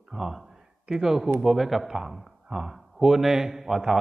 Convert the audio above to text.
吼，结果佛无欲共放，吼，佛呢回头。